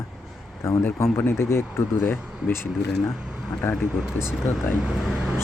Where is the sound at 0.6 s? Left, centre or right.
Left.